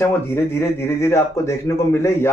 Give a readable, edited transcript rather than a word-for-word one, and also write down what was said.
वो धीरे धीरे धीरे धीरे आपको देखने को मिले, या।